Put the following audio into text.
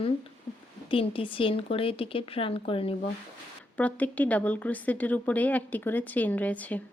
তিনটি চেন করে এটিকে টার্ন করে নিব। প্রত্যেকটি ডাবল ক্রোশেটের উপরে একটি করে চেন রয়েছে।